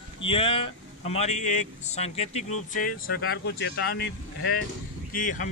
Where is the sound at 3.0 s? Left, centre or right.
Left.